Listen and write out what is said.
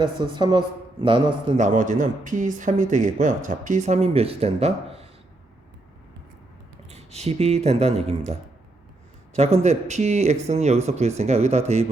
3 나눴을 때 나머지는 P3이 되겠고요. 자, P3이 몇이 된다? 10이 된다는 얘기입니다. 자, 근데 PX는 여기서 구했으니까 여기다 대입을.